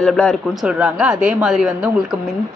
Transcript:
அவைலபிளாக இருக்கும்னு சொல்கிறாங்க. அதே மாதிரி வந்து உங்களுக்கு.